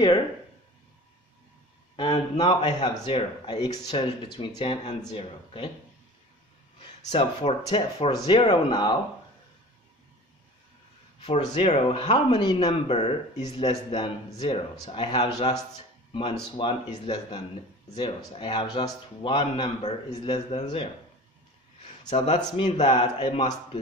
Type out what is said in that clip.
Here, and now I have 0. I exchange between 10 and 0, okay? So for 0 now, for 0, how many number is less than 0? So I have just minus 1 is less than 0. So I have just one number is less than 0. So that means that I must put